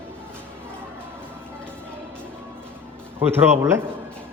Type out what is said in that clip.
거기 들어가 볼래?